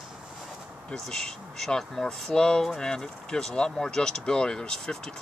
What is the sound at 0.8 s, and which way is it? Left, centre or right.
Speech, centre.